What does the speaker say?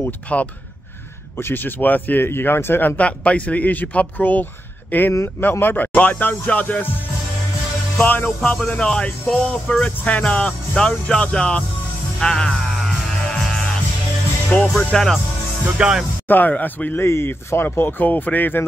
Pub, which is just worth you going to, and that basically is your pub crawl in Melton Mowbray. Right, don't judge us. Final pub of the night, 4 for a tenner. Don't judge us. 4 for a tenner. Good game. So as we leave the final port of call for the evening,